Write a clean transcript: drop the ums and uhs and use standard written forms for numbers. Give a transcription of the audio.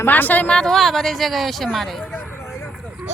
বাসায় মারো, আবার এই জায়গায় এসে মারে।